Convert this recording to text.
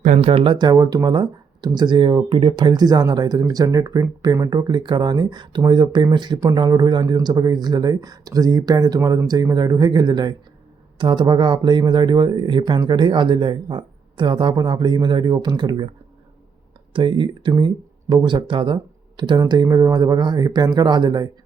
Pan कार्डला, त्यावर तुम्हाला तुमचं जे PDF file ती जाणार आहे. तर तुम्ही जनरेट प्रिंट पेमेंटवर क्लिक करा आणि तुम्हाला इथं पेमेंट स्लिप पण डाउनलोड होईल आणि तुमचं बघा दिलेलं आहे, तुमचं जे ई पॅन आहे, तुम्हाला तुमच्या ईमेल IDवर हे गेलेलं आहे. तर आता बघा, आपल्या ईमेल IDवर हे पॅन कार्ड हे आलेलं आहे. तर आता आपण आपलं email ID open करूया. तर तुम्ही बघू शकता आता. तर त्यानंतर ईमेलमध्ये बघा, हे पॅन कार्ड आलेलं आहे.